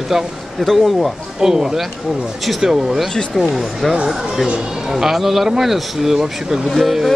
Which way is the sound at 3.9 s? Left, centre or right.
Centre.